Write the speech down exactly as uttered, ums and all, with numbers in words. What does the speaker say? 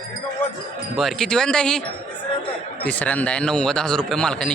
बर, किती वेंदा ही? तिसऱ्यांदा आहे. नव्वद हजार रुपये मालकाने.